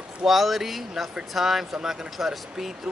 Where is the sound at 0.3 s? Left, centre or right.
Centre.